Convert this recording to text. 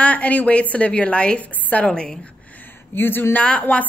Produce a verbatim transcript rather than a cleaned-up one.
Not any way to live your life settling. You do not want